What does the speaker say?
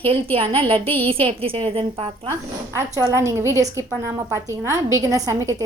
ஹெல்த்தியான லட்டு ஈஸியாக எப்படி செய்கிறதுன்னு பார்க்கலாம். ஆக்சுவலாக நீங்கள் வீடியோ ஸ்கிப் பண்ணாமல் பார்த்தீங்கன்னா பிகினர் சமைக்க.